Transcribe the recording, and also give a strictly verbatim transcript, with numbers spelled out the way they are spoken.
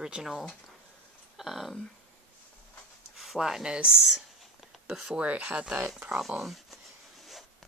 Original um, flatness before it had that problem.